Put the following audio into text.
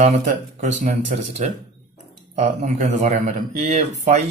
രണ്ടാമത്തെ ക്വസ്റ്റൻ അനുസരിച്ചിട്ട് നമുക്ക് എന്ത് പറയാൻ പറ്റും? ഈ ഫൈ